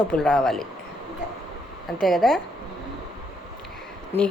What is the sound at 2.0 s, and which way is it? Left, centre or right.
Speech, centre.